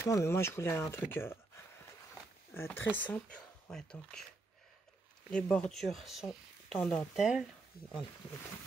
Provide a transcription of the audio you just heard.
Mais moi, je voulais un truc très simple. Ouais, donc les bordures sont en dentelle.